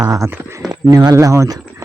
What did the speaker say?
निघालेलो आहोत.